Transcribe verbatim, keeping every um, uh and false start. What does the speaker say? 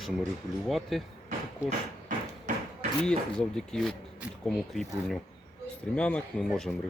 Можемо регулювати також. І завдяки такому кріпленню стремянок ми можемо.